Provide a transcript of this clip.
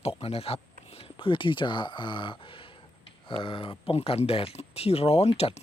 ตกนะครับ เพื่อที่จะ ป้องกันแดดที่ร้อนจัด